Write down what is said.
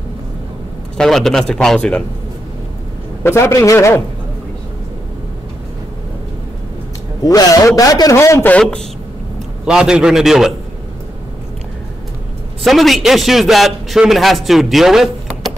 Let's talk about domestic policy then. What's happening here at home? Well, back at home, folks, a lot of things we're going to deal with. Some of the issues that Truman has to deal with.